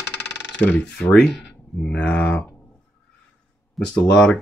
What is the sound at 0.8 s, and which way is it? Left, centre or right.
Speech, centre.